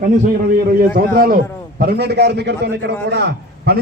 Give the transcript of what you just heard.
కనీసం 20-25 సంవత్సరాలు పర్మనెంట్ కార్మికులతో ఇక్కడ కూడా పని.